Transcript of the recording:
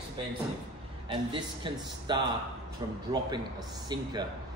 Expensive, and this can start from dropping a sinker.